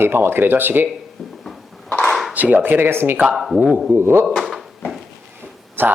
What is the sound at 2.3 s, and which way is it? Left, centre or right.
Speech, right.